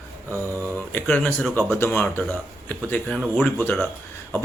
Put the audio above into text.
ఎక్కడైనా సరే ఒక అబద్ధం ఆడతాడా, లేకపోతే ఎక్కడైనా ఓడిపోతాడా?